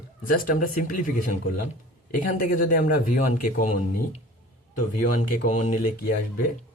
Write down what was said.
Just আমরা simplification করলাম। এখান থেকে যদি আমরা ভি ওয়ানকে কমন নিই, তো ভি ওয়ানকে কমন নিলে কি আসবে?